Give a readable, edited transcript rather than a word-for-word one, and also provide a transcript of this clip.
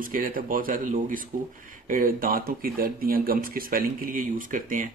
किया जाता है। बहुत ज़्यादा लोग इसको दांतों की दर्द या गम्स की स्वेलिंग के लिए यूज़ करते हैं।